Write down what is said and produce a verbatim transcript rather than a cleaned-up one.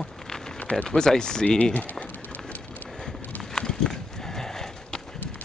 That was icy.